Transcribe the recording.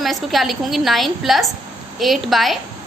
मैं इसको क्या लिखूंगी, 9 + 8 बाय।